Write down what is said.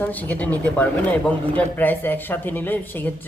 সেক্ষেত্রে নিতে পারবেন এবং দুইটার প্রাইস একসাথে নিলে সেক্ষেত্রে।